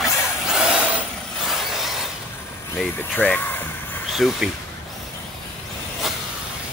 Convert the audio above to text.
Made the track soupy.